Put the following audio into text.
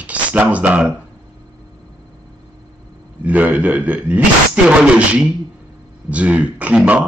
Qui se lance dans l'hystérologie du climat.